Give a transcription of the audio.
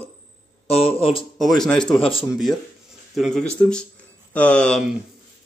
Always nice to have some beer during cooking streams.